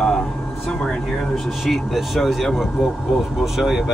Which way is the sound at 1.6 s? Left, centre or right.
Centre.